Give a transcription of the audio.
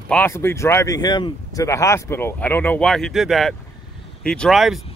Possibly driving him to the hospital. I don't know why he did that. He drives.